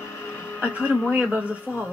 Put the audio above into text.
I put him way above the fall.